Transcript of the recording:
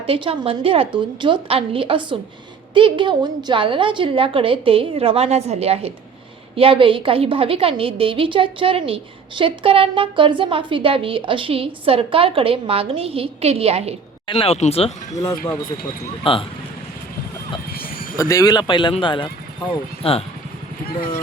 मातेच्या मंदिरातून ज्योत आणली असून ती घेऊन जालना जिल्ह्याकडे ते रवाना झाले आहेत. यावेळी काही भाविकांनी देवीच्या चरणी शेतकऱ्यांना कर्जमाफी द्यावी अशी सरकारकडे मागणीही केली आहे. काय नाव तुमचं? विलास बाबासाहेब पाचुंदे. हां, देवीला पहिल्यांदा आला? हो. हां. तिकडं.